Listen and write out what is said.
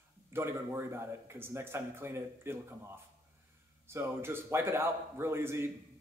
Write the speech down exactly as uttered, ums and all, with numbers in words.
Don't even worry about it, because the next time you clean it, it'll come off. So just wipe it out real easy.